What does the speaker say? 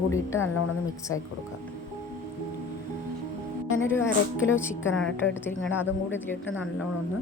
കൂടിയിട്ട് നല്ലോണം ഒന്ന് മിക്സ് ആക്കി കൊടുക്കുക. ഞാനൊരു 1/2 കിലോ ചിക്കനാണ് കേട്ടോ എടുത്തിരിക്കുന്നത്. അതും കൂടി ഇതിലിട്ട് നല്ലോണം ഒന്ന്